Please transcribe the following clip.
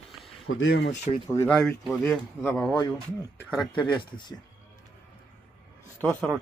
Подивимося, що відповідають плоди за вагою характеристиці. 140.